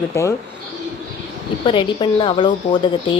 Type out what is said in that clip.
இப்போ ரெடி பண்ண அவ்வளோ போதகத்தையும்.